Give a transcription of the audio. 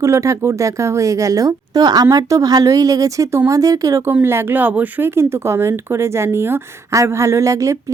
ঠাকুর দেখা হয়ে গেল। তো আমার তো ভালোই লেগেছে, তোমাদের কীরকম লাগলো অবশ্যই কিন্তু কমেন্ট করে জানিও। আর ভালো লাগলে।